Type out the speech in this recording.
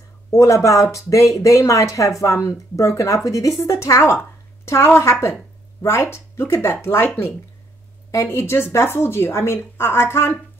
All about they might have broken up with you. This is the tower. Tower happened, right? Look at that, lightning. And it just baffled you. I mean, I can't.